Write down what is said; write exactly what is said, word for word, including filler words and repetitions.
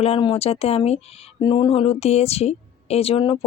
কলার মোচাতে আমি নুন হলুদ দিয়েছি, এজন্য।